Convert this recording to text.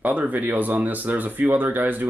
Other videos on this. There's a few other guys doing